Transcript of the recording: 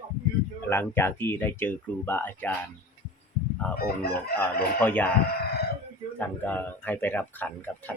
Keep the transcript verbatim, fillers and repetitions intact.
หลังจากที่ได้เจอครูบาอาจารย์ อาองค์หลวงอ่าหลวงพ่อยา ท่านก็ให้ไปรับขันกับท่าน